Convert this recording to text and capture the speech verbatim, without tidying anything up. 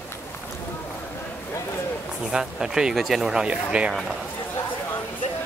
你看，在这一个建筑上也是这样的。